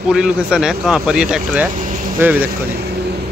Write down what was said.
पूरी लोकेशन है कहाँ पर ये ट्रैक्टर है, वे भी देखो जी।